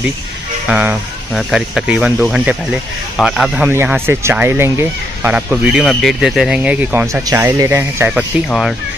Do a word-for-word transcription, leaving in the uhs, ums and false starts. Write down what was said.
अभी करीब तकरीबन दो घंटे पहले। और अब हम यहाँ से चाय लेंगे और आपको वीडियो में अपडेट देते रहेंगे कि कौन सा चाय ले रहे हैं, चाय पत्ती और।